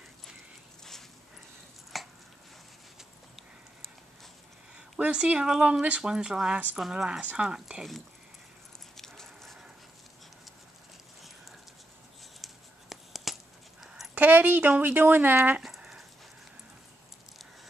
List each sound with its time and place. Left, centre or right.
1.9 s a sound: centre
4.7 s speech: right
8.9 s dog: centre
12.9 s a sound: centre
14.1 s a woman's voice: right
15.6 s dog: centre